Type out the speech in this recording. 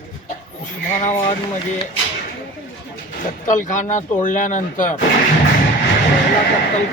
उस्मानाबादमध्ये कत्तलखाना तोडल्यानंतर पहिला कत्तल.